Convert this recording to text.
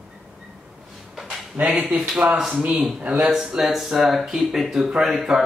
Negative class mean, and let's keep it to credit card.